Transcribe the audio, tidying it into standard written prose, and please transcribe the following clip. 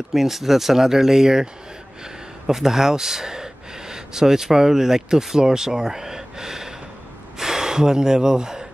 It means that's another layer of the house. So it's probably like 2 floors or one level.